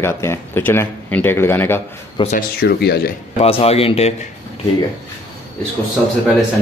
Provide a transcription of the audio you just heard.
लगाते हैं। तो चलें इंटेक लगाने का प्रोसेस शुरू किया जाए। पास आ गई इंटेक, ठीक है। इसको सबसे पहले।